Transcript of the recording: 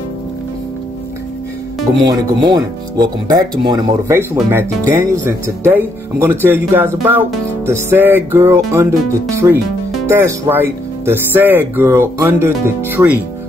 Good morning, good morning. Welcome back to Morning Motivation with Matthew Daniels. And today I'm going to tell you guys about the sad girl under the tree. That's right, the sad girl under the tree.